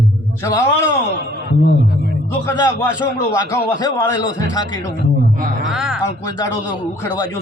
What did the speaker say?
સભાવાળો જો કદાચ વાસોંગડો વાઘો વાસે વાળેલો છે ઠાકીડો, આમ કોઈ દાડો તો ઉખડવા જો.